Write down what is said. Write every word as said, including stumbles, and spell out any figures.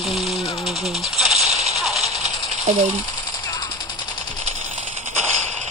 I did.